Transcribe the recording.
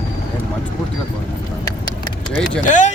నేను మనస్ఫూర్తిగా కోరుకుంటున్నాను. జై జన.